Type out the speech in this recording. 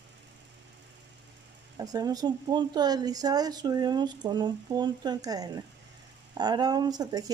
Hacemos un punto deslizado y subimos con un punto en cadena. Ahora vamos a tejer.